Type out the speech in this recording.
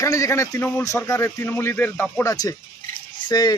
যেখানে যেখানে তৃণমূল সরকারের তৃণমূলীদের দাপট আছে, সে